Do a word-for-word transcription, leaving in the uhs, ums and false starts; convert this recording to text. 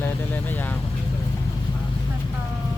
เลยได้เลยไม่ยาว สตอ